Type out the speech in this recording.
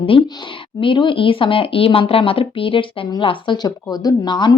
మీరు ఈ మంత్రాన్ని మాత్రం పీరియడ్స్ టైమింగ్లో అస్సలు చెప్పుకోవద్దు. నాన్